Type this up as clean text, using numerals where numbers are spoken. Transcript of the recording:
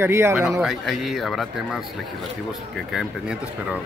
Bueno, ahí habrá temas legislativos que queden pendientes, pero